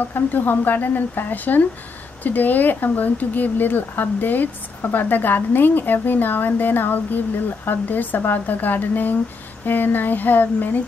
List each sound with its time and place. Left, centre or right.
0.1 s speech: left